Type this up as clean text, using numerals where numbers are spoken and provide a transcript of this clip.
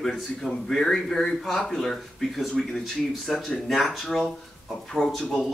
But it's become very, very popular because we can achieve such a natural, approachable